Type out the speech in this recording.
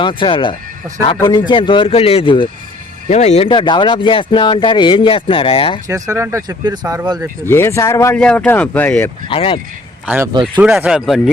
సంవత్సరాలు అప్పటి నుంచి ఇంతవరకు లేదు. ఏమో ఏంటో డెవలప్ చేస్తున్నావు అంటారు, ఏం చేస్తున్నారా? చేస్తారంట చెప్పారు సార్ వాళ్ళు చెప్పారు. ఏ సార్ వాళ్ళు చెప్పటం? అదే చూడు అసలు.